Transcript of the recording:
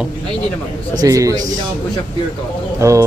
Ay, hindi naman po, sir. Kasi po hindi naman po siya pure cotton. Oh.